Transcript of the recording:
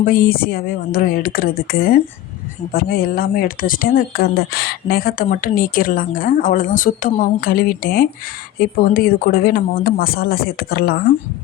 ரொம்ப ஈஸியாகவே வந்துடும் எடுக்கிறதுக்கு. பாருங்கள், எல்லாமே எடுத்து வச்சுட்டேன். அந்த நெகத்தை மட்டும் நீக்கிடலாங்க. அவ்வளோதான். சுத்தமாகவும் கழுவிட்டேன். இப்போ வந்து இது கூடவே நம்ம வந்து மசாலா சேர்த்துக்கிறலாம்.